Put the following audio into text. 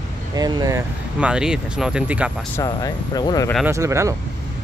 En Madrid. Es una auténtica pasada, ¿eh? Pero bueno, el verano es el verano.